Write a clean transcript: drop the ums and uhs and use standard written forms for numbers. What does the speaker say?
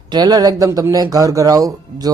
Trailer એકદમ તમને ઘર ઘરાવ જો.